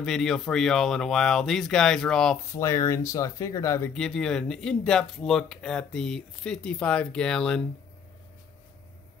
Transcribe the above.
Video for you all in a while. These guys are all flaring, so I figured I would give you an in-depth look at the 55-gallon.